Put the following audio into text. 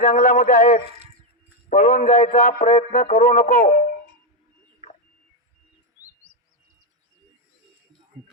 जंगलामध्ये आहेत, पळून जायचा प्रयत्न करू नको.